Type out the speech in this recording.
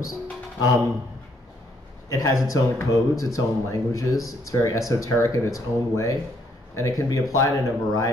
It has its own codes, its own languages. It's very esoteric in its own way, and it can be applied in a variety.